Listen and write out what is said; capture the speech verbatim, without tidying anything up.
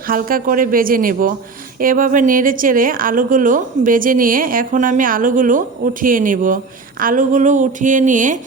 হালকা করে ভেজে নেব। এভাবে নেড়ে চেড়ে আলুগুলো ভেজে নিয়ে এখন আমি আলুগুলো উঠিয়ে নেব। আলুগুলো উঠিয়ে নিয়ে।